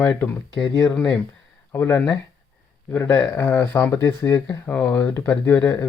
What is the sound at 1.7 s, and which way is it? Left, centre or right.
Speech, left.